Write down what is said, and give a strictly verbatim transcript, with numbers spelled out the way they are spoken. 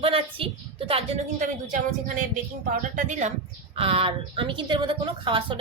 বানাচ্ছি, তো তার জন্য কিন্তু আমি দু চামচ এখানে বেকিং পাউডারটা দিলাম। আর আমি কিন্তু এর মধ্যে কোনো খাওয়ার সোডা।